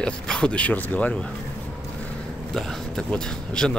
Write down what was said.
Я тут, походу, еще разговариваю. Да, так вот, жена.